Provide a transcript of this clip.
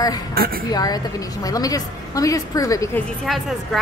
We are at the Venetian Way. Let me just prove it, because you see how it says